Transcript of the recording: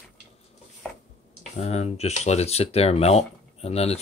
And just let it sit there and melt, and then it's